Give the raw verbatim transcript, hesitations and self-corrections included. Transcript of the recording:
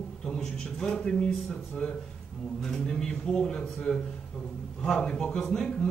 Тому що четверте місце — це, ну, на, на мій погляд, це гарний показник. Ми